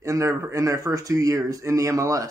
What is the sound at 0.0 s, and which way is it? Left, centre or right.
Speech, right.